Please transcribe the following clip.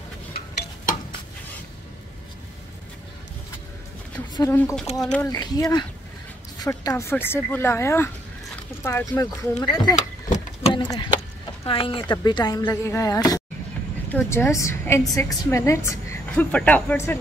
तो फिर उनको कॉल वॉल किया, फटाफट से बुलाया। वो पार्क में घूम रहे थे, मैंने कहा आएंगे तब भी टाइम लगेगा यार। तो just in 6 minutes फटाफट से।